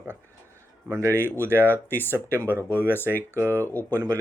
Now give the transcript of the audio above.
मंडळी, उद्या 30 सप्टेंबर भव्य असं एक ओपन.